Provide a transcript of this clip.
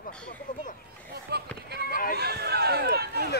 Kom maar, kom maar, kom maar. Spelen, spelen.